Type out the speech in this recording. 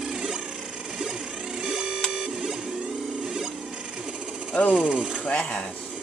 Oh, crash.